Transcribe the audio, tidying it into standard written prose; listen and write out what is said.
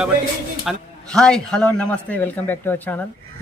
కాబట్టి hi, hello, నమస్తే, welcome back to our channel.